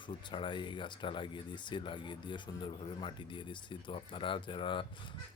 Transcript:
ওষুধ ছাড়াই এই গাছটা লাগিয়ে দিচ্ছি, লাগিয়ে দিয়ে সুন্দরভাবে মাটি দিয়ে দিচ্ছি। তো আপনারা যারা